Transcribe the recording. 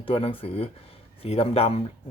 ตัวหนังสือสีดำๆ